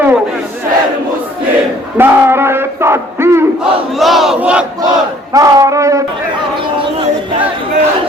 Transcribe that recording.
বিশ্বের মুসলিম। নারায়ে তাকবীর। আল্লাহু আকবার। নারায়ে।